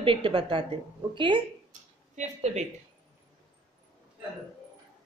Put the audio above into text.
Bit बताते हैं। Okay, fifth bit. चलो।